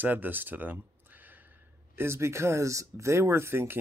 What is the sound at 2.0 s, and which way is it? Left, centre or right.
Speech, right.